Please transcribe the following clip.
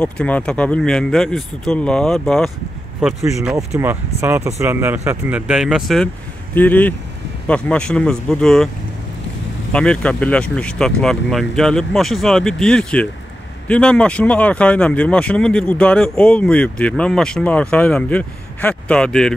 Optimanı tapa bilməyəndə üz tuturlar. Bax, Ford Fusion Optima Sonata sürənlərin xətrinə dəyməsin deyirik. Bax, maşınımız budur. Amerika Birləşmiş Ştatlarından gəlib. Maşın sahibi deyir ki, mən maşınıma arxayınam, deyir. Maşınımın deyir udarı olmayıb, deyir. Mən maşınıma arxayınam, deyir. Hətta deyir,